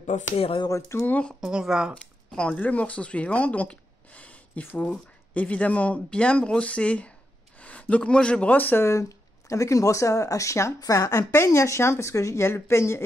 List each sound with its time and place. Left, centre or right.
0.7 s speech: left
1.4 s speech: centre
2.3 s a man's voice: left
8.5 s speech: left
8.7 s speech: left
9.5 s speech: left